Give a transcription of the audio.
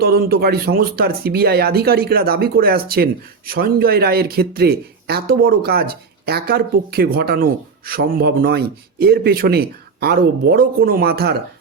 তদন্তকারী সংস্থার সিবিআই আধিকারিকরা দাবি করে আসছেন, সঞ্জয় রায়ের ক্ষেত্রে এত বড় কাজ একার পক্ষে ঘটানো সম্ভব নয়, এর পেছনে আরও বড় কোনো মাথার